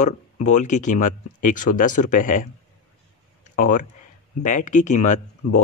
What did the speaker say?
और बॉल की कीमत 110 रुपये है और बैट की कीमत।